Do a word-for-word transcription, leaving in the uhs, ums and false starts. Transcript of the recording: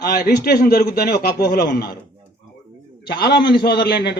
Registration జరుగుద్దని ఒక అపోహలో ఉన్నారు. చాలామంది సోదరులు ఏంటంటే.